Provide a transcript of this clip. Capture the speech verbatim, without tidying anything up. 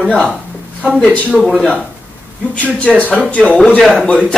보느냐, 삼 대 칠로 보느냐, 육 칠제, 사 육제, 오 제 뭐.